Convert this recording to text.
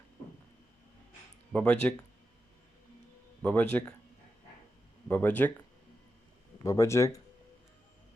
Babacık. Babacık. Babacık. Babacık.